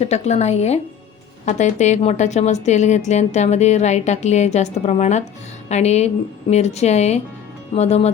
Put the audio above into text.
चिटकलं नाही आहे. आता इथे एक मोठा चमच तेल घेतले आणि त्यामध्ये राई टाकली आहे जास्त प्रमाणात आणि मिरची आहे मधोमध.